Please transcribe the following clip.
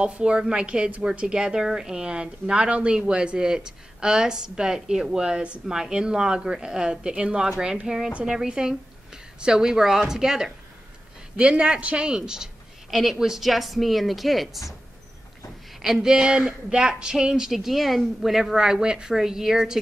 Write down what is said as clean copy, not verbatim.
All four of my kids were together, and not only was it us, but it was my in-law, the in-law grandparents and everything. So we were all together. Then that changed, and it was just me and the kids. And then that changed again whenever I went for a year to